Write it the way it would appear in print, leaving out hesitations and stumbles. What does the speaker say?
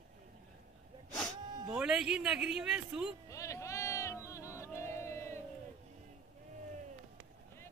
भोले की नगरी में सूप।